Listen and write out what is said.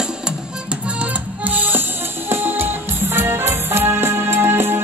(no speech)